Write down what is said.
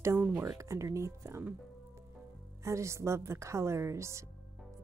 Stonework underneath them. I just love the colors.